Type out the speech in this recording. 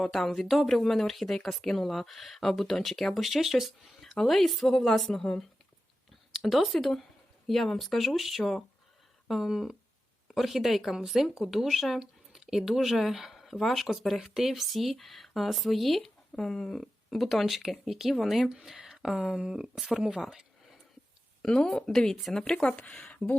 Там від добрив у мене орхідейка скинула бутончики або ще щось. Але із свого власного досвіду я вам скажу, що орхідейкам взимку дуже і дуже важко зберегти всі свої бутончики, які вони сформували. Ну, дивіться, наприклад, був